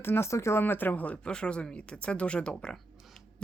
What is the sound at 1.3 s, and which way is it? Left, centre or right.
Speech, left.